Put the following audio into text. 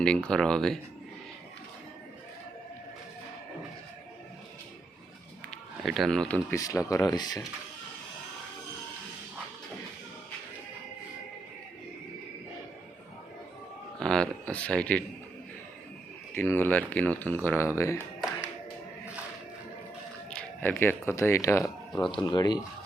করা হবে। এটা নতুন পিছলা করা হয়েছে। আর সাইডের টিনগুলো আর কি নতুন করা হবে আর কি। এক কথায় এটা পুরাতন গাড়ি।